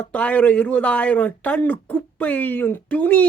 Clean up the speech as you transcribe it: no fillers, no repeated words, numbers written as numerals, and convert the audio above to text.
10,000 20,000 ton குப்பையையும் துணி.